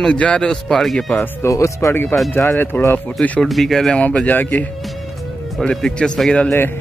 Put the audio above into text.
हम लोग जा रहे हैं उस पहाड़ के पास, तो उस पहाड़ के पास जा रहे हैं, थोड़ा फोटो शूट भी कर रहे हैं वहाँ पर जाके, थोड़े पिक्चर्स वगैरह ले।